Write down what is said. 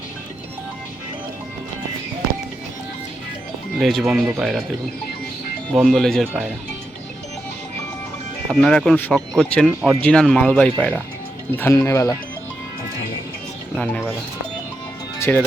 লেজ বন্ধ পায়রা দেখুন, বন্ধ লেজের পায়রা। আপনারা এখন শখ করছেন অরিজিনাল মালবাই পায়রা। ধান্যবেলা, ধান্যবেলা ছেড়ে।